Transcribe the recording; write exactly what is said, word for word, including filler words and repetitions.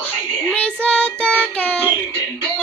Mister Tucker.